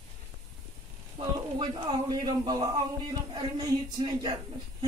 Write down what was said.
Bala, o qədər ağlayıram, bala, ağlayıram, əlimdən heç nə gəlmir.